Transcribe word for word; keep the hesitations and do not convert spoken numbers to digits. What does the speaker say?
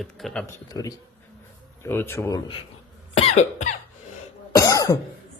ખરાબ છે થોડી, ઓછું બોલું છું.